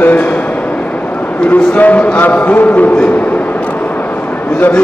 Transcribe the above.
Que nous sommes à vos côtés. Vous avez